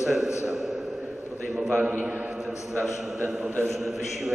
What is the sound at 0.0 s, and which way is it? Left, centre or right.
Speech, centre.